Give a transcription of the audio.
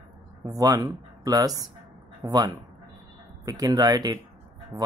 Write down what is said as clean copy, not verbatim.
1 plus 1. We can write it 1.